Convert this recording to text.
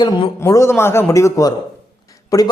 முழுவதுமாக முடிவுக்கு வரும். இப்படி.